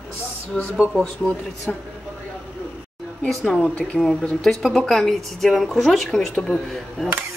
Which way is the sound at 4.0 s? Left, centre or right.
Centre.